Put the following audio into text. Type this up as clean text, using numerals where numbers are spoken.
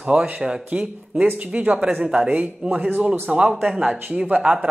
Rocha aqui. Neste vídeo apresentarei uma resolução alternativa.